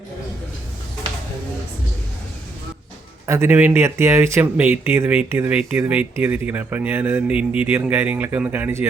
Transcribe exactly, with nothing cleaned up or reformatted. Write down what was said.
അതിനുവേണ്ടി അത്യാവശ്യം വെയിറ്റ് ചെയ്ത് വെയിറ്റ് ചെയ്ത് വെയിറ്റ് ചെയ്ത് വെയിറ്റ് ചെയ്തിരിക്കണം. അപ്പം ഞാനതിന്റെ ഇൻറ്റീരിയറും കാര്യങ്ങളൊക്കെ ഒന്ന് കാണിച്ചു.